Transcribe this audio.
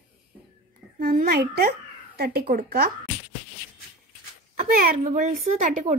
നന്നായിട്ട് തട്ടിക്കൊടുക്കുക. അപ്പോൾ air bubbles തട്ടി.